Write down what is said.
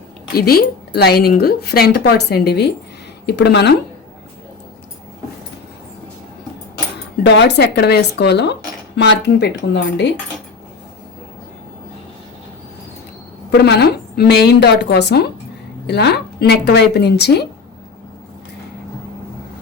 ఇది lining, front parts అండి ఇవి. ఇప్పుడు మనం డాట్స్ ఎక్కడ వేసుకోవాలో మార్కింగ్ పెట్టుకుందామండి. ఇప్పుడు మనం మెయిన్ డాట్ కోసం ఇలా నెక్ వైపు నుంచి